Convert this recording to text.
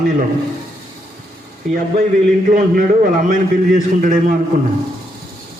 ఈ అబ్బాయి వీళ్ళ ఇంట్లో ఉంటున్నాడు, వాళ్ళ అమ్మాయిని పెళ్లి చేసుకుంటాడేమో అనుకున్నాను.